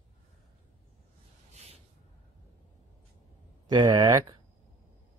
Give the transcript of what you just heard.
Так.